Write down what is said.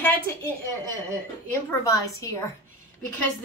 Had to improvise here because